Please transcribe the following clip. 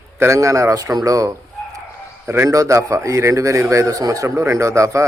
తెలంగాణ రాష్ట్రంలో రెండో దఫా, ఈ 2025 సంవత్సరంలో రెండో దఫా.